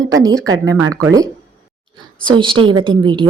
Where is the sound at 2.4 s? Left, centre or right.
Right.